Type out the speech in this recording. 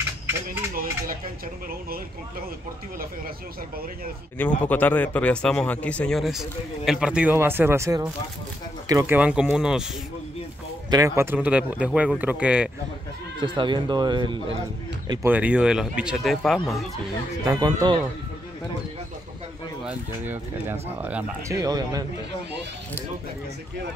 Femenino desde la cancha número 1 del Complejo Deportivo de la Federación Salvadoreña de Fútbol. Venimos un poco tarde, pero ya estamos aquí, señores. El partido va 0-0. Creo que van como unos 3 o 4 minutos de juego. Creo que se está viendo el poderío de los bichos de Fama. Sí, están con todo. Pero igual yo digo que Alianza va a ganar. Sí, obviamente.